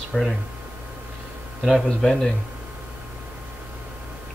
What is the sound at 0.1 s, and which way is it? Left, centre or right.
Speech, centre.